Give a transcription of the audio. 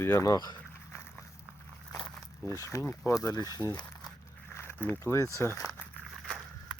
Янах ячмінь падалішній, мітлиця.